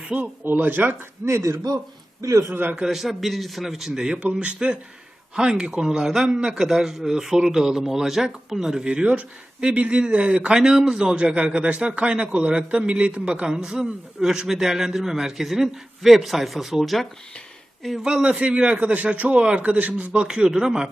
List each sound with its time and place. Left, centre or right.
0.0 s speech: right
0.4 s speech: right
1.2 s speech: right
2.5 s speech: right
2.9 s a man's voice: centre
4.2 s a man's voice: right; by 8.9 s centre
8.9 s a man's voice: right; by 17.1 s centre
18.0 s a man's voice: centre
20.2 s a man's voice: centre